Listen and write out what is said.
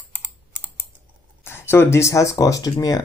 So this has costed me